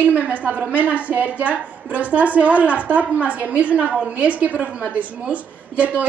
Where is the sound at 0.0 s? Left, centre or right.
Right.